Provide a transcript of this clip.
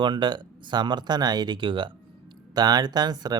കൊണ്ട് സമർത്ഥനായിരിക്കുക. താഴ്ത്താൻ.